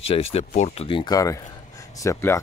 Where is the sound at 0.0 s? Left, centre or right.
Left.